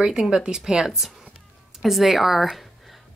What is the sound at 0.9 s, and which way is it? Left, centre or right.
Speech, centre.